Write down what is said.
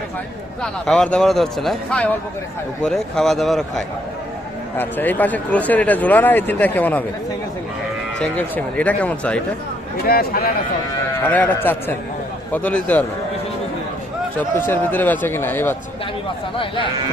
খাবার দাবারও ধরছে না? খায়, অল্প করে খায়। উপরে খাওয়া দাবারও খায়। আচ্ছা, এই পাশে ক্রোসের এটা জোড়া না? এই তিনটা কেমন হবে? Single single. এটা কেমন চাই এটা? এটা 8.5। 8.5 চাচ্ছেন। কত দিতে পারবেন? 24-এর ভিতরে বেচা কিনা এই বাচ্চা? দামি বাচ্চা না এটা।